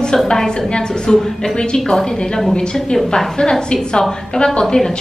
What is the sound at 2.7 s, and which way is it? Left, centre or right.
A woman's voice, centre.